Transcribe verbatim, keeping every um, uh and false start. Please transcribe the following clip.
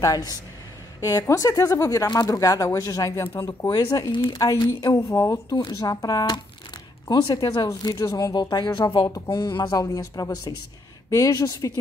Detalhes. É, com certeza eu vou virar madrugada hoje já inventando coisa e aí eu volto já pra... Com certeza os vídeos vão voltar e eu já volto com umas aulinhas pra vocês. Beijos, fiquem.